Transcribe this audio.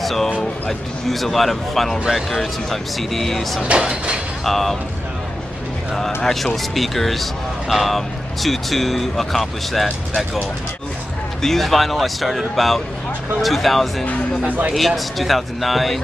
So I use a lot of vinyl records, sometimes CDs, sometimes actual speakers to accomplish that goal. The used vinyl I started about 2008, 2009.